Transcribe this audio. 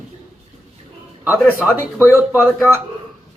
ಆದರೆ ಸಾದಿಕ್ ಭಯೋತ್ಪಾದಕ.